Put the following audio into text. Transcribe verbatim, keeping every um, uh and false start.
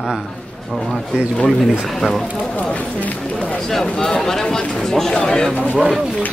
हाँ, और वहाँ तेज बोल भी नहीं सकता वो।